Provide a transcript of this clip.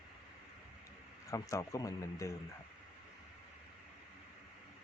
คำตอบก็เหมือนเดิมนะครับ